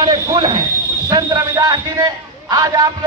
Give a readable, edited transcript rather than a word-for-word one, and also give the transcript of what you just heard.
कुल हैं। संत रविदास जी ने आज आप।